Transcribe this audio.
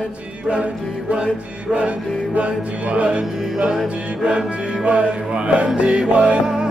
Brandywine, Brandywine, Brandywine, Brandywine, Brandywine.